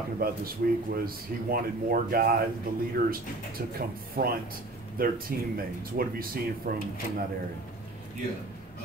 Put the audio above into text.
About this week was he wanted more guys, the leaders, to confront their teammates. What have you seen from that area? Yeah.